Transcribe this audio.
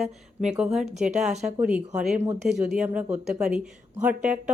Makeover, যেটা আশা করি ঘরের মধ্যে যদি আমরা করতে পারি, ঘরটা একটা।